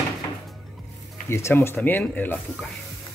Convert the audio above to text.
Y echamos también el azúcar.